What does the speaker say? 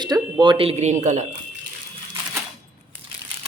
Bottle green colour.